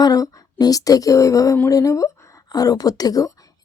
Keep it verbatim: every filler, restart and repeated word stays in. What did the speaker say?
আরও নিচ থেকেও এইভাবে মুড়ে নেব আর ওপর থেকেও।